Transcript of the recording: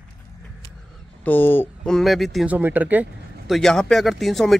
तो उनमें भी 300 मीटर के। तो यहाँ पे अगर 300 मीटर।